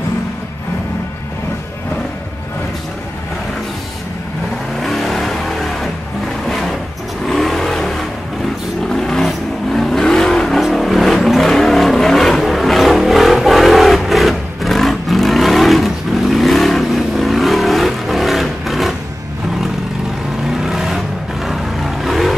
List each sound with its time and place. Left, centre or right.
4.7 s vehicle: centre
20.4 s vehicle: centre